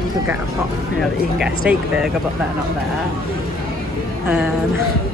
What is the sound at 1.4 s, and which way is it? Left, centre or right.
Speech, centre.